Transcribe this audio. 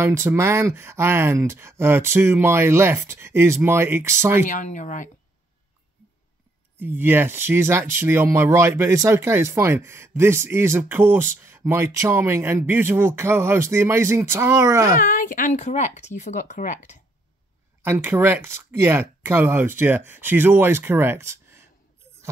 Known to man, and to my left is my exciting... I'm on your right. Yes, she's actually on my right, but it's okay, it's fine. This is, of course, my charming and beautiful co-host, the amazing Tara. Hi, and correct. You forgot correct. And correct, yeah, co-host, yeah. She's always correct.